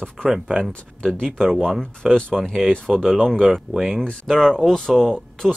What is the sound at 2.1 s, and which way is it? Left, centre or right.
Speech, centre.